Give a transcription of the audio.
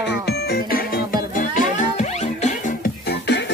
Hindi na mga barbecue.